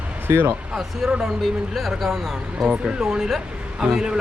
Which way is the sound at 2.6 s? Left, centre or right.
Centre.